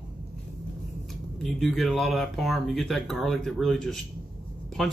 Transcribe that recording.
You do get a lot of that parm. You get that garlic that really just punches.